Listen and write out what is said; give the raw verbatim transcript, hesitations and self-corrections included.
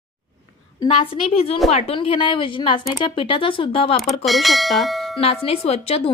नाचणी भिजून वाटून घेण्याऐवजी नाचणीच्या पिठाचा सुद्धा वापर करू शकता. नाचणी स्वच्छ धुवून.